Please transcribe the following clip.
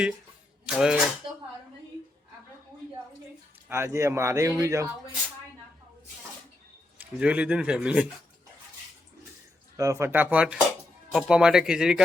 હવે તો સારું નહીં, આપણે કોઈ જાવું છે. આજે મારે એવું જાવ. ખાવું એ ખાય, ના ખાવું એ ખાય. જોઈ લીધું ને ફેમિલી? ફટાફટ પપ્પા માટે ખીચડી.